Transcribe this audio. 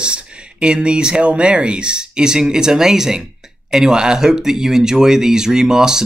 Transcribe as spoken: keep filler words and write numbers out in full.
In these Hail Marys. It's, in, it's amazing. Anyway, I hope that you enjoy these remastered.